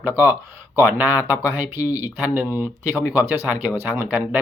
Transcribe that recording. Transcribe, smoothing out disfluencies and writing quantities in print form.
แล้วก็ก่อนหน้าต๊อบก็ให้พี่อีกท่านหนึ่งที่เขามีความเชี่ยวชาญเกี่ยวกับช้างเหมือนกันได้